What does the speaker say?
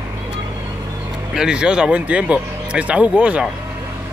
Deliciosa, buen tiempo. Está jugosa.